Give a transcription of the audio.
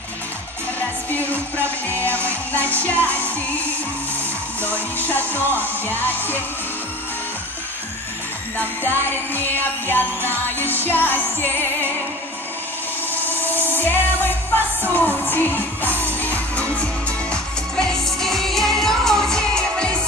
Разберут проблемы на части, но лишь одно объятие нам дарит необъятное счастье. Все мы, по сути, как ни крути, близкие люди.